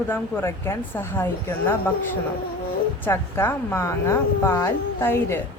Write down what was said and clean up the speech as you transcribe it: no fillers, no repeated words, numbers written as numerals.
കുറയ്ക്കാൻ സഹായിക്കുന്ന ഭക്ഷണം? ചക്ക, മാങ്ങ, പാൽ, തൈര്.